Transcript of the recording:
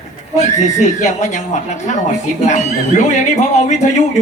โอ้ยซื้อเคียงว่าหยังหอดราคาหอด10 ล้าน รู้อย่างนี้ผมเอาวิทยุอยู่